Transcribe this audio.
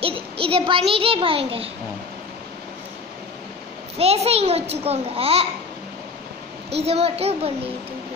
இதை பண்ணிட்டே பாருங்க. ஃபேஸை இங்கே வச்சுக்கோங்க. இதை மட்டும் பண்ணிட்டு.